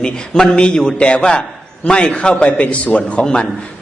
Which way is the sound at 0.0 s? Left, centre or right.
Centre.